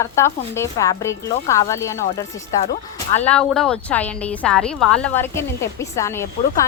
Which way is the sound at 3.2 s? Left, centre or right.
Centre.